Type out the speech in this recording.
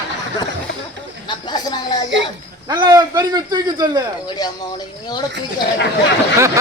நான் பேசுனாங்களா ஐயா? நல்லா பெருமை தூக்கி சொல்லு. ஓடி அம்மா, உனக்கு இன்னையோட தூக்கி.